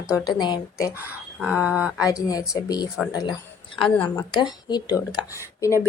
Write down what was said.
തൊട്ട് നേരത്തെ അരിഞ്ഞ് വെച്ച ബീഫുണ്ടല്ലോ, അത് നമുക്ക് ഇട്ട് കൊടുക്കാം. പിന്നെ.